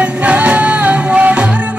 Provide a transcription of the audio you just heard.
El agua.